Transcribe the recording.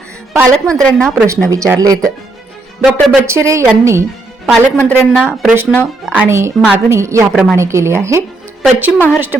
पालकमंत्र्यांना प्रश्न विचारलेत. डॉक्टर बच्छिरे यांनी पालकमंत्र्यांना प्रश्न आणि मागणी याप्रमाणे केली आहे. पश्चिम महाराष्ट्र.